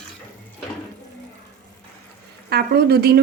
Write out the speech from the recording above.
આપણું દૂધીનું.